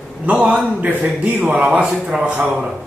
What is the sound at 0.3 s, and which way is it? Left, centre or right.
A man's voice, centre.